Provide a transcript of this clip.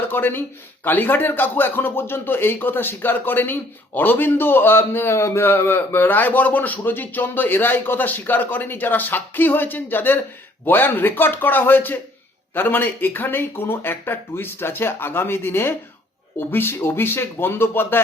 করেনি, কালীঘাটের কাকু এখনো পর্যন্ত এই কথা স্বীকার করেনি, অরবিন্দ রায় বর্মন, সুরজিৎ চন্দ্র এরা এই কথা স্বীকার করেনি, যারা সাক্ষী হয়েছেন, যাদের বয়ান রেকর্ড করা হয়েছে। তার মানে এখানেই কোনো একটা টুইস্ট আছে। আগামী দিনে অভিষেক বন্দ্যোপাধ্যায়।